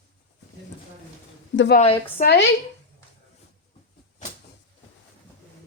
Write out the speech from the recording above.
2XL.